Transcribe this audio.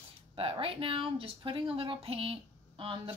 But right now I'm just putting a little paint on the